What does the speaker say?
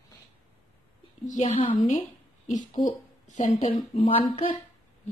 यहाँ हमने इसको सेंटर मानकर।